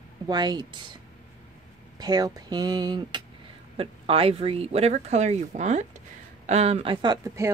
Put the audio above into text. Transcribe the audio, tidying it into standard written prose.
White, pale pink, but ivory, whatever color you want. I thought the pale